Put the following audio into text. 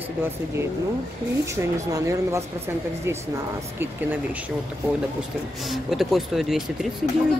229. Ну, прилично, не знаю. Наверное, 20% здесь на скидки на вещи. Вот такой, допустим. Вот такой стоит 239.